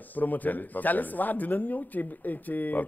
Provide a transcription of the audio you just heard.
Promoteur Thialis, Pape Thialis. Waaw, dinañ ñëw ci.